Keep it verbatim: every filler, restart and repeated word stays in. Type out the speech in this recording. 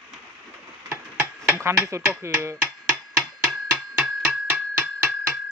สำคัญที่สุดก็คือ